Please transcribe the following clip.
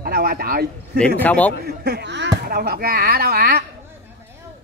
Ở đâu hả trời? Điểm 6-4. Ở đâu thật ra hả? Ở đâu hả?